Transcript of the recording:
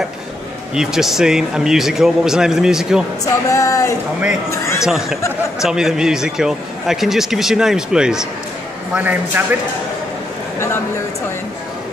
You've just seen a musical. What was the name of the musical? Tommy! Tommy. Tommy the Musical. Can you just give us your names, please? My name's Abid. And I'm Louis Toyin.